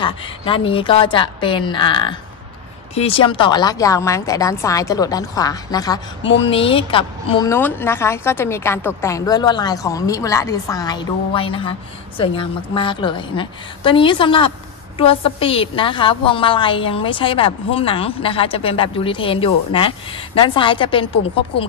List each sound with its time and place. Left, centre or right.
0.0 s a woman's voice: centre